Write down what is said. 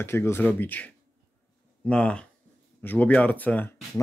Takiego zrobić na żłobiarce,